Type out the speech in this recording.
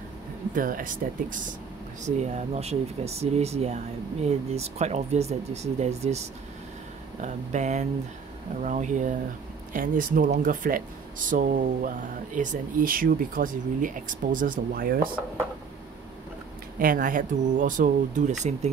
The aesthetics. See, I'm not sure if you can see this. Yeah, it is quite obvious that you see there's this band around here, and it's no longer flat. So it's an issue because it really exposes the wires. And I had to also do the same thing.